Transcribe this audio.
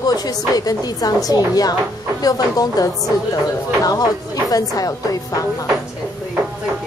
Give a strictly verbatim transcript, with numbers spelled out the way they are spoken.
过去是不是也跟地藏经一样，六分功德自得，然后一分才有对方嘛？